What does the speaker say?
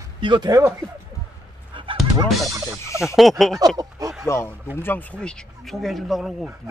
이거 대박이다. 뭐란다 진짜. 야, 농장 소개해준다 그러고.